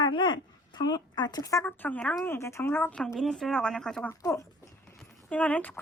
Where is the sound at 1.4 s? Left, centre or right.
Left.